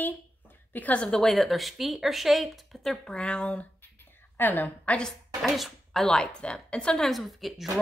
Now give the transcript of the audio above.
because of the way that their feet are shaped, but they're brown. I don't know. I liked them. And sometimes we get